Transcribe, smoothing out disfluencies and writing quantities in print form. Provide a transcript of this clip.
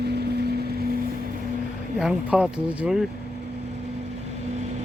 양파 두 줄.